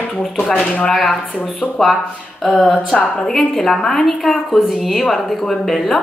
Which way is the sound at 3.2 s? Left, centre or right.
Centre.